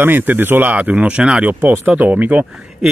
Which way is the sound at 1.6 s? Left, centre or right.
Right.